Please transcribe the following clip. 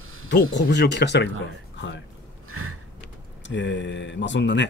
どう拳を効かしたらいいのか。はい。まあそんなね。